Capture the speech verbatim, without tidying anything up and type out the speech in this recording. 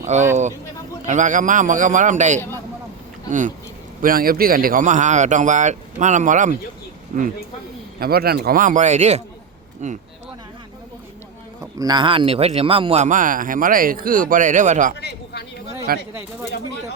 โอ้ คันว่าก็มามันก็มาลำได้ อืมพี่น้อง เอฟ ซี กันที่เขามาหาก็ต้องว่ามาลำหมอลำอืม แต่ว่านั่นเขามาบ่ได้เด้อ อืม หน้าห้านนี่เพิ่นสิมามั่วมาให้มาได้คือบ่ได้เด้อว่าเถอะ จะได้แต่ว่ามีแต่